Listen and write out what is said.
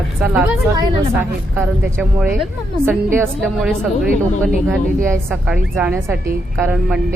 आजचा लास्टचा दिवस आहे, कारण त्याच्यामुळे संडे असल्यामुळे सगळी लोक निघालेली आहेत सकाळी जाण्यासाठी, कारण मंडे.